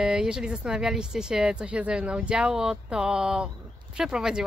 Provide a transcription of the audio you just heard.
Jeżeli zastanawialiście się, co się ze mną działo, to przeprowadziłam.